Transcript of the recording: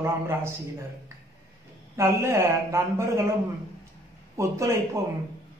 துலாம் ராசியினருக்கு நல்ல நண்பர்களும் ஒத்துழைப்பும்.